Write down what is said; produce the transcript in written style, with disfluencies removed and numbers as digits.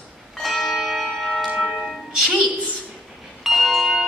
Cheats.